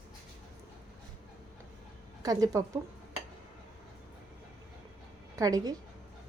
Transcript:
కందిపప్పు కడిగి.